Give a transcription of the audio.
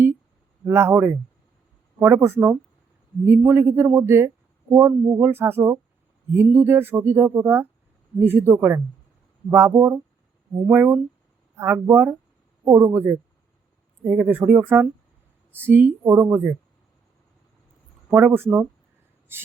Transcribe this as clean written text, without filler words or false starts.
লাহোরে। পরের প্রশ্ন, নিম্নলিখিতের মধ্যে কোন মুঘল শাসক হিন্দুদের সতীদাহ প্রথা নিষিদ্ধ করেন? বাবর, হুমায়ুন, আকবর, ঔরঙ্গজেব। এক্ষেত্রে সঠিক অপশান সি, ঔরঙ্গজেব। পরের প্রশ্ন।